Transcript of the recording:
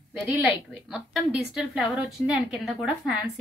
Very light weight. మొత్తం digital flower వచ్చింది and కింద కూడా ఫ్యాన్సీ.